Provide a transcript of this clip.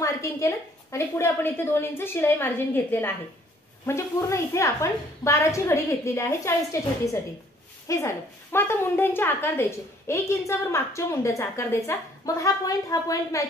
Marking केलं आणि पुढे आपण इथे 2 इंच शिलाई मार्जिन घेतलेला आहे. म्हणजे पूर्ण इथे आपण 12ची घडी घेतलेली आहे 40च्या छातीसाठी. हे झालं. मग आता मुंढ्यांचे आकार द्यायचे. 1 इंचावर मागच्या मुंड्याचा आकार द्यायचा. मग हा पॉइंट मॅच.